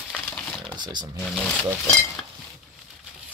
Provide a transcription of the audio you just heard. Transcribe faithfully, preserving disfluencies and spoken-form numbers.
Let's say some handmade stuff.